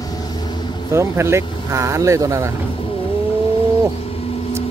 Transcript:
เสริมแผ่นเหล็กหาอันเลยตัวนั้นนะโอ้